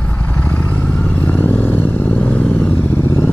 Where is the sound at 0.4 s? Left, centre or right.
Centre.